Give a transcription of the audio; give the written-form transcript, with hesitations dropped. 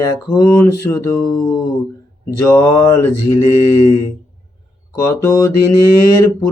এখন শুধু জল ঝিলে। কতদিনের।